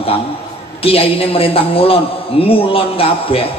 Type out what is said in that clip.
Kang. Kiai ini merintah ngulon, ngulon kabeh.